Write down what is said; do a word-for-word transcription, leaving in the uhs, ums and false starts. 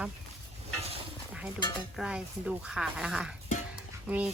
จะให้ดูใกล้ๆดูขานะคะ มี